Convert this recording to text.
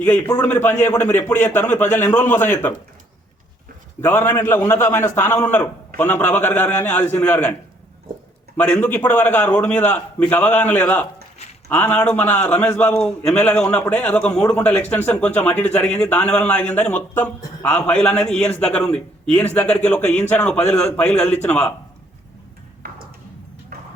ఇక ఇప్పుడు కూడా మీరు పని చేయకుండా మీరు ఎప్పుడు చేస్తారు? మీరు ప్రజలను ఎన్ని రోజులు మోసం చేస్తారు? గవర్నమెంట్లో ఉన్నతమైన స్థానంలో ఉన్నారు పొన్నం ప్రభాకర్ గారు కానీ ఆదిశీన్ గారు కానీ. మరి ఎందుకు ఇప్పటి వరకు ఆ రోడ్డు మీద మీకు అవగాహన లేదా? ఆనాడు మన రమేష్ బాబు ఎమ్మెల్యేగా ఉన్నప్పుడే అదొక 3 గుంటల ఎక్స్టెన్షన్ కొంచెం అటు ఇటు జరిగింది, దానివల్ల ఆగిందని మొత్తం ఆ ఫైల్ అనేది ఈఎన్సీ దగ్గర ఉంది. ఈఎన్సీ దగ్గరికి వెళ్ళి ఒక ఇంచ్ నువ్వు ఫైల్ కదిలిచ్చినవా?